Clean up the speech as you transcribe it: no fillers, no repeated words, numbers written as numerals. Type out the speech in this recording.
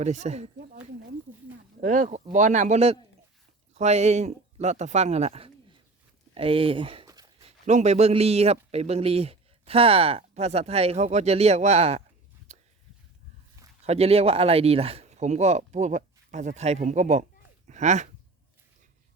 บ่ได้ใส่ เก็บเอาจังได๋มันสิน้ำ เออบ่อน้ำบ่เลิก ค่อยเลาะตะฟังนั่นล่ะ ไอ้ ลงไปเบิงลีครับ ไปเบิงลี ถ้าภาษาไทยเขาก็จะเรียกว่า เขาจะเรียกว่าอะไรดีล่ะ ผมก็พูดภาษาไทยผมก็บอก ฮะ